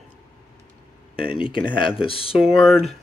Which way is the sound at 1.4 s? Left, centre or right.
Left.